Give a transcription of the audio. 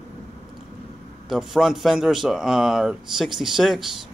The front fenders are 66.